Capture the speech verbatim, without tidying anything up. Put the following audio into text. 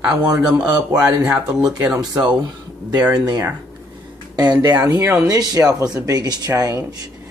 I wanted them up where I didn't have to look at them, so they're in there. And down here on this shelf was the biggest change.